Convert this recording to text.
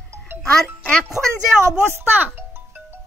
আর এখন যে অবস্থা।